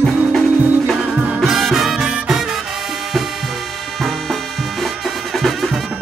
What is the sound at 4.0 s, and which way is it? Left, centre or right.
Music, centre.